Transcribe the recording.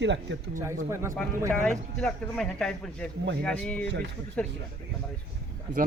किती लागतात? 40 किती लागते महिना, 40-45 महिना आणि 20 फूट सरकी लागते, 15-20 फूट.